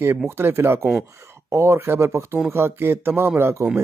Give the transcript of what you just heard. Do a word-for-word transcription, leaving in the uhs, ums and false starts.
के मुख्तलिफ इलाकों और खैबर पख्तूनख्वा के तमाम इलाकों में।